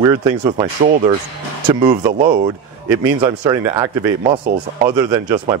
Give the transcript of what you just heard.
Weird things with my shoulders to move the load. It means I'm starting to activate muscles other than just my